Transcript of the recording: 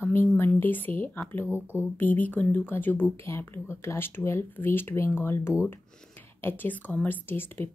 Coming Monday से आप लोगों को बीबी कुंदू का जो बुक है आप लोगों का class 12 West Bengal board HS commerce test paper।